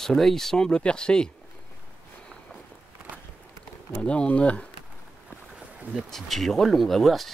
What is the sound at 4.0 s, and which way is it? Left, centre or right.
Speech, centre.